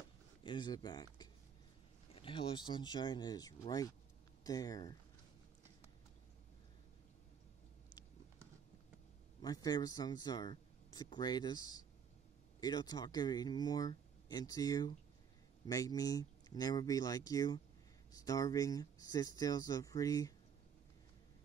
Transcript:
Here's the back. And Hello Sunshine is right there. My favorite songs are The Greatest, You Don't Talk Anymore, Into You, Make Me, Never Be Like You, Starving, Sit Still So Pretty.